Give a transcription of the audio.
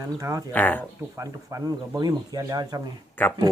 นั้นเขาสิเอาทุกฝันทุกฝันก็บ่มีหม่องเขียนแล้วซ้ำนี่ ครับปู